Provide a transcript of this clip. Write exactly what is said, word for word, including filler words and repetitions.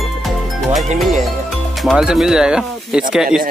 Mobile से मिल जाएगा। Mobile से मिल जाएगा। इसके इस।